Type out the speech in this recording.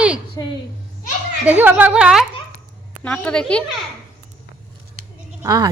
দেখি বাবা একবার আয়, নাকটা দেখি। আহা।